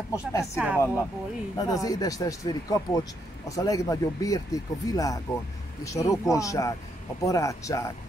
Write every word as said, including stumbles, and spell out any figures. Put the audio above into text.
Most messzire vannak. Na de az édes testvéri kapocs az a legnagyobb érték a világon, és a rokonság, a barátság.